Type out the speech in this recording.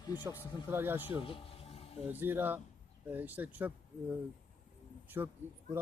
Birçok sıkıntılar yaşıyorduk. Zira işte çöp.